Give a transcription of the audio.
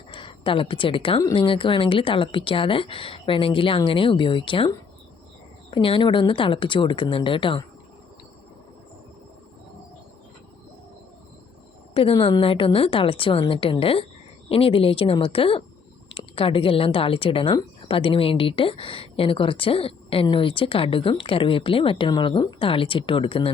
തിളപ്പിച്ചെടുക്കാം. നിങ്ങൾക്ക് വേണമെങ്കിൽ തിളപ്പിക്കാതെ വേണമെങ്കിൽ അങ്ങനെ ഉപയോഗിക്കാം. അപ്പം ഞാനിവിടെ ഒന്ന് തിളപ്പിച്ച് കൊടുക്കുന്നുണ്ട് കേട്ടോ. അപ്പോൾ ഇത് നന്നായിട്ടൊന്ന് തിളച്ച് വന്നിട്ടുണ്ട്. ഇനി ഇതിലേക്ക് നമുക്ക് കടുകെല്ലാം താളിച്ചിടണം. അപ്പം അതിന് വേണ്ടിയിട്ട് ഞാൻ കുറച്ച് എണ്ണ ഒഴിച്ച് കടുകും കറിവേപ്പിലയും വറ്റൽമുളകും താളിച്ചിട്ട് കൊടുക്കുന്നുണ്ട്.